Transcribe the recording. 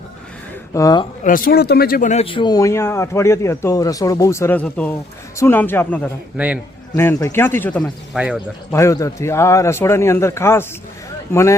રસોડો તમે જે બનાવ્યો છો, હું અહીંયા અઠવાડિયાથી હતો, રસોડો બહુ સરસ હતો. શું નામ છે આપનો દાદા? નયન. નયનભાઈ, ક્યાંથી છો તમે? ભાઈઓદર. ભાઈઓદરથી. આ રસોડાની અંદર ખાસ મને